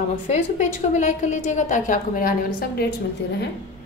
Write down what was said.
और Facebook page को भी लाइक कर लीजिएगा ताकि आपको मेरे आने वाले सब अपडेट्स मिलते रहें।